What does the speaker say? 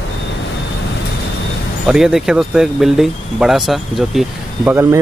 और ये देखिए दोस्तों एक बिल्डिंग बड़ा सा जो कि बगल में ही।